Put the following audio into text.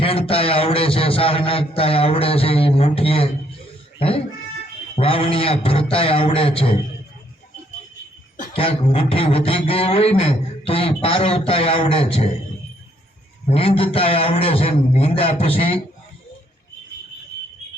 ખેડતાય આવડે છે, સાહ નાખતાય આવડે છે, એ મુઠ્ઠીએ હે વાવણિયા ભરતાય આવડે છે. ક્યાંક મુઠ્ઠી વધી ગઈ હોય ને તો એ પારવતાય આવડે છે, નીંદતાય આવડે છે. નીંદા પછી.